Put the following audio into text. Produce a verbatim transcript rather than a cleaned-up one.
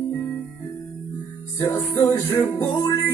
Все с той же болью.